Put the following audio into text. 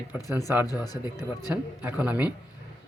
8% চার্জও আছে, দেখতে পাচ্ছেন। এখন আমি